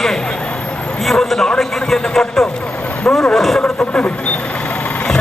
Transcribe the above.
ಈ ಒಂದು ನಾಡಗೀತೆಯನ್ನು ಕೊಟ್ಟು 100 ವರ್ಷಗಳು ತುಂಬಿವೆ.